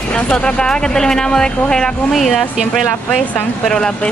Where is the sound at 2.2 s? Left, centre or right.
Centre.